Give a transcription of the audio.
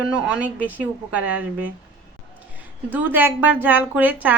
জন্য অনেক বেশি উপকারে আসবে। দুধ একবার জাল করে চা।